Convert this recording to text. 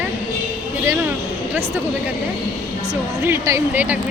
ಇದೇನೋ dress ತೊಗೋಬೇಕಂತೆ. So already time late ಆಗಿಬಿಟ್ಟಿದೆ.